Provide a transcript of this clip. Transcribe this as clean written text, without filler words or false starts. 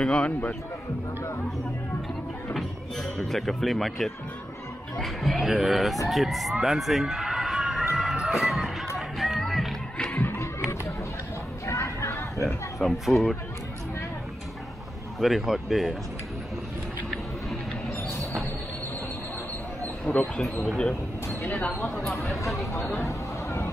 On, but looks like a flea market. Yes, kids dancing. Yeah, some food. Very hot day. Food options over here.